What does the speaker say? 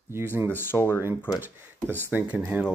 Using the solar input, this thing can handle